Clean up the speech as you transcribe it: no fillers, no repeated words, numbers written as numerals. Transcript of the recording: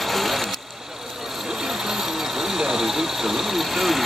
11. Granddaddy heaps the